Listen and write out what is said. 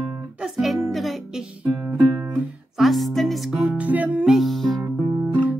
Das ändere ich. Fasten ist gut für mich.